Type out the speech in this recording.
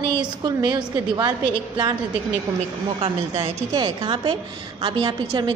School में उसके दीवार पे एक प्लांट देखने को मौका मिलता है, ठीक है। कहाँ पे? आप यहाँ पिक्चर में।